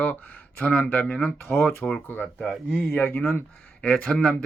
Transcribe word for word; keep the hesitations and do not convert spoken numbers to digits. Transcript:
전한다면 더 좋을 것 같다. 이 이야기는 예, 전남대.